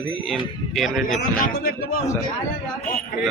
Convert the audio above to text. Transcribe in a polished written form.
ఇది ఏం రేట్ చెప్తున్నాను సార్?